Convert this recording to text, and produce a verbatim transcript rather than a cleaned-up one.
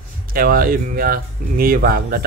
Theo im nghi và cũng đã.